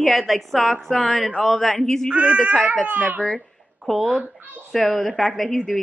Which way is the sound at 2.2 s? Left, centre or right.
Right.